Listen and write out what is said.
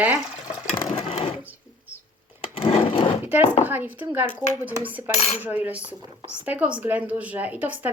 I teraz, kochani, w tym garnku będziemy sypać dużą ilość cukru. Z tego względu, że i to wstawiamy.